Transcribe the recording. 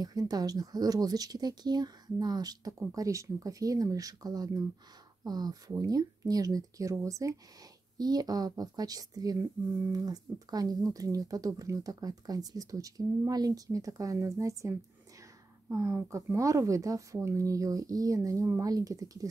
Винтажных розочки такие на таком коричневом кофейном или шоколадном фоне. Нежные такие розы. И в качестве ткани внутреннюю подобрана такая ткань с листочками маленькими. Такая она, знаете, как муаровый, да, фон у нее. И на нем маленькие такие